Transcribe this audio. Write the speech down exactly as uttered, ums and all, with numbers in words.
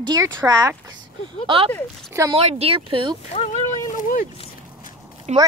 Deer tracks. Up, some more deer poop. We're literally in the woods. We're